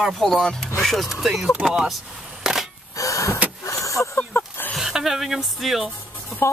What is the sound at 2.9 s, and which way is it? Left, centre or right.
Vehicle, left.